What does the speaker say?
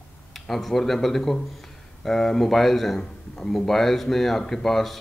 अब for example देखो, mobiles हैं। अब मोबाइल्स में आपके पास।